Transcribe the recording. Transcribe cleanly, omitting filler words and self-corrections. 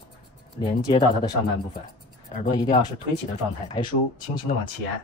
连接到它的上半部分，耳朵一定要是推起的状态，排书轻轻的往前。